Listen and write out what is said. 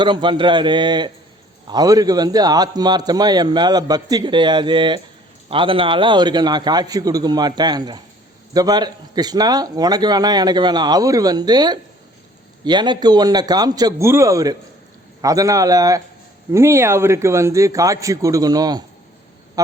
பண்ணுறாரு, அவருக்கு வந்து ஆத்மார்த்தமாக என் மேலே பக்தி கிடையாது, அதனால் அவருக்கு நான் காட்சி கொடுக்க மாட்டேன். இந்த பார் கிருஷ்ணா, உனக்கு வேணாம் எனக்கு வேணாம், அவர் வந்து எனக்கு உன்னை காமிச்ச குரு அவர், அதனால் நீ அவருக்கு வந்து காட்சி கொடுக்கணும்.